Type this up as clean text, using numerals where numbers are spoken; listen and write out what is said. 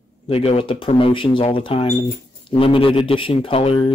They go with the promotions all the time and limited edition colors.